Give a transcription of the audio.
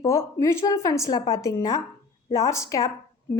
இப்போது மியூச்சுவல் ஃபண்ட்ஸில் பார்த்தீங்கன்னா large cap,